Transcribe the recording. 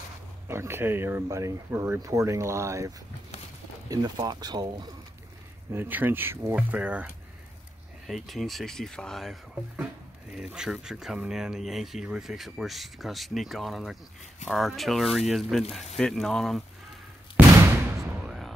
Okay, everybody, we're reporting live in the foxhole in the trench warfare, 1865. The troops are coming in. The Yankees, we fix it. We're gonna sneak on them. Our artillery has been hitting on them.